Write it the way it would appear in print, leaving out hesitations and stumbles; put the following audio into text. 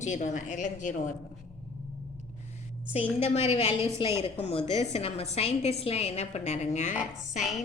Zero தான், எல்லாம் zero இருக்கும். ஸோ இந்த மாதிரி வேல்யூஸ்லாம் இருக்கும்போது, ஸோ நம்ம சயின்டிஸ்ட்லாம் என்ன பண்ணாருங்க? சைன்.